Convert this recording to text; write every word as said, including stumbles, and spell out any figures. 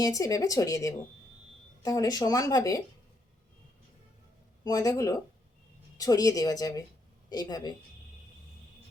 নিয়েছি, এভাবে ছড়িয়ে দেব, তাহলে সমানভাবে ময়দাগুলো ছড়িয়ে দেওয়া যাবে এইভাবে।